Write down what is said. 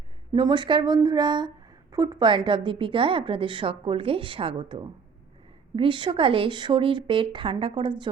নমস্কার বন্ধুরা, food point of দীপিকায় আপনাদের সকলকে স্বাগত। গ্রীষ্মকালে শরীর পেট ঠান্ডা করার জন্য।